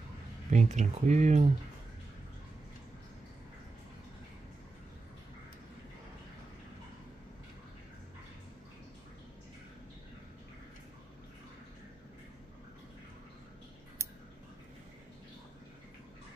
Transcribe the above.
Bem tranquilo.